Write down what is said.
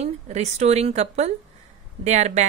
Restoring couple. They are.